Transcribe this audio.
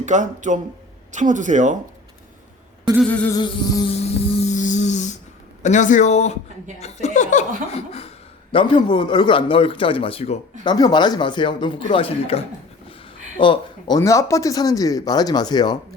그러니까 좀 참아주세요. 안녕하세요. 안녕하세요. 남편분 얼굴 안 나와요. 걱정하지 마시고. 남편 말하지 마세요. 너무 부끄러워하시니까. 어느 아파트 사는지 말하지 마세요.